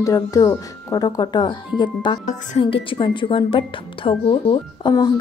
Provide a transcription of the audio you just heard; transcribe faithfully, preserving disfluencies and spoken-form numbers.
Drop do koto koto hingke baksa hingke chikon chikon but thok thogo omo.